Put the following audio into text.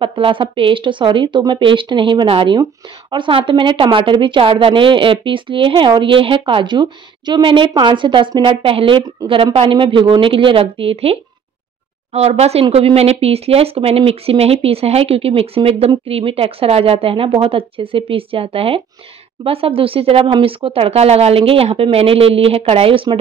पतला सा paste, sorry, तो मैं पेस्ट नहीं बना रही हूँ। और साथ में मैंने टमाटर भी 4 दाने पीस लिए हैं। और ये है काजू जो मैंने 5 से 10 मिनट पहले गर्म पानी में भिगोने के लिए रख दिए थे। और बस इनको भी मैंने पीस लिया। इसको मैंने मिक्सी में ही पीसा है क्योंकि मिक्सी में एकदम क्रीमी टेक्सचर आ जाता है ना, बहुत अच्छे से पीस जाता है। बस अब दूसरी तरफ हम इसको तड़का लगा लेंगे। यहाँ पे मैंने ले ली है कढ़ाई, उसमें।